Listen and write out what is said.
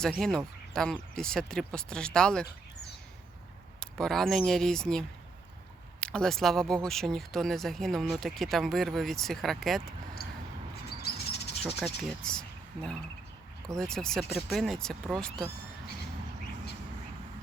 Загинув, там 53 постраждалих, поранення різні. Але слава Богу, що ніхто не загинув. Ну такі там вирви від цих ракет, що капець. Да. Коли це все припиниться, просто.